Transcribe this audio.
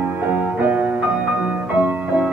(no speech)